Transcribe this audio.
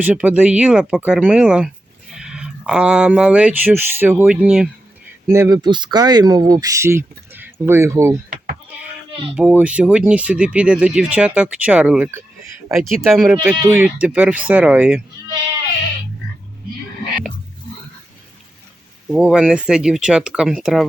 Вже подоїла, покормила, а малечу ж сьогодні не випускаємо в общий вигул, бо сьогодні сюди піде до дівчаток Чарлик, а ті там репетують тепер в сараї. Вова несе дівчаткам траву.